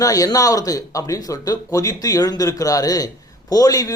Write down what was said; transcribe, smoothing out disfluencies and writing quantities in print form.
என்ன ஆகுறது அப்படின்னு சொல்லிட்டு கொதித்து எழுந்திருக்கிறாரு. போலி.